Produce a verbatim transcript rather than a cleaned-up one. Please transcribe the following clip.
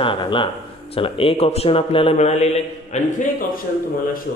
चार आला. चला, एक ऑप्शन आपल्याला मिळालेलं आहे. आणखी एक ऑप्शन तुम्हाला शो.